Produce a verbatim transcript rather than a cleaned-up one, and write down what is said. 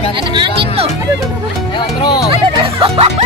Ada angin loh. Ayo terus.